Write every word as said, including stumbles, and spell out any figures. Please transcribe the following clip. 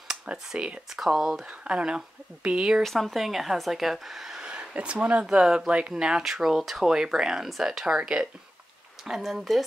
Let's see, it's called, I don't know, B or something. It has like a, it's one of the like natural toy brands at Target. And then this